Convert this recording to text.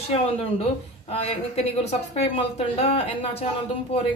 ಒಂದುಂಡು. ನಿಕುಲು ಸಬ್ಸ್ಕ್ರೈಬ್ ಮಲ್ತುಂಡ ಎನ್ನ ಚಾನಲ್ ದುಂಪೋರಿ.